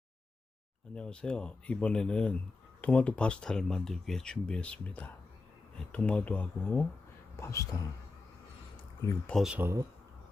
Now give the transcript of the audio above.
안녕하세요. 이번에는 토마토 파스타를 만들기 위해 준비했습니다. 토마토하고 파스타 그리고 버섯.